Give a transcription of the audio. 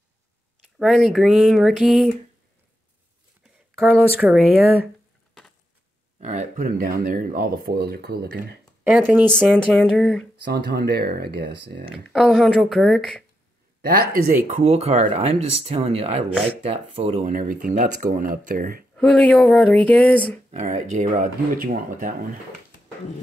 Riley Green, rookie. Carlos Correa. All right, put him down there. All the foils are cool looking. Anthony Santander. Santander, I guess, yeah. Alejandro Kirk. That is a cool card. I'm just telling you, I like that photo and everything. That's going up there. Julio Rodriguez. All right, J-Rod, do what you want with that one.